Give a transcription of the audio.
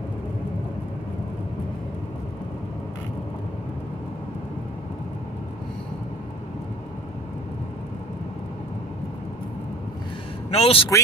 No squeak.